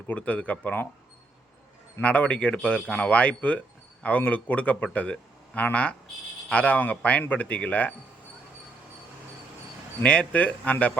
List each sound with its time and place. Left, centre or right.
0.1 s speech: centre
2.0 s a man's voice: centre
10.0 s speech: centre